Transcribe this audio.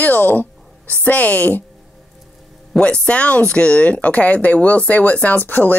Will say what sounds good, okay? They will say what sounds politically.